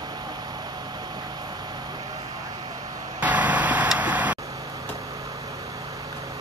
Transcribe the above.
(no speech)